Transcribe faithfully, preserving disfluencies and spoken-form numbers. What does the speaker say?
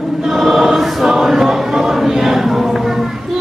Solo por mi amor.